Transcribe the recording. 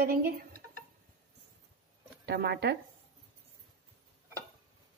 देंगे टमाटर।